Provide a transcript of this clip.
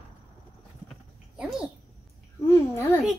Yummy. Yummy.